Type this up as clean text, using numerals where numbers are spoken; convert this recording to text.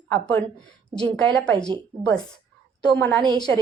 आपण जिंकायला पाहिजे, बस. तो मनाने.